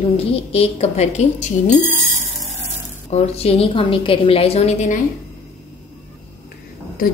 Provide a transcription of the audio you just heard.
लूँगी 1 कप भर के चीनी और चीनी को हमने कैरेमलाइज होने देना है। तो।